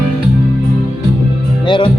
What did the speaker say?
Meron.